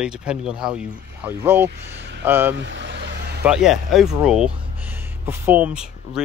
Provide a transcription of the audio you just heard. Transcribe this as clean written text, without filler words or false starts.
Depending on how you roll. But yeah, overall performs really.